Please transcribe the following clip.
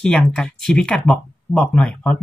คียงกันชี้พิกัดบอกหน่อยเพราะ